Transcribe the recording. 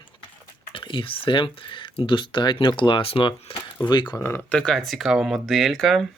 І все достатньо класно виконано. Така цікава моделька.